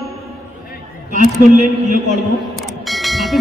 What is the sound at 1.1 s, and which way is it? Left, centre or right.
A man's voice, right.